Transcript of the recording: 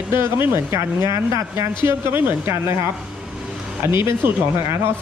Header ก็ไม่เหมือนกันงานดัดงานเชื่อมก็ไม่เหมือนกันนะครับ อันนี้เป็นสูตรของทางอาร์ทอ